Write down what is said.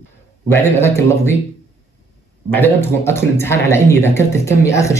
وبعدين أذاكر اللفظي، بعدين ادخل الامتحان على اني ذاكرت الكمي آخر.